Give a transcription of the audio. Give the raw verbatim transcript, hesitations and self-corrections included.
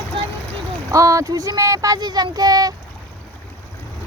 어, 조심해. 빠지지 않게.